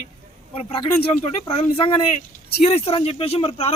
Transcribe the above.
వాళ్ళు ప్రకటించడంతో ప్రజలు నిజంగానే చీర ఇస్తారని చెప్పేసి మరి.